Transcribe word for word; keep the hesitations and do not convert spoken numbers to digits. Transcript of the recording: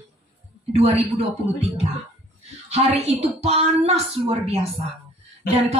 dua ribu dua puluh tiga. Hari itu panas luar biasa. Dan